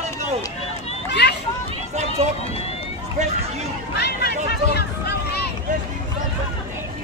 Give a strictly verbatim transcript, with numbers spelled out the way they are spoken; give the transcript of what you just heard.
Stop talking. Especially you. Stop talking. Especially you. Stop talking.